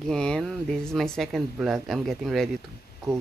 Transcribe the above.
Again, this is my second vlog. I'm getting ready to go.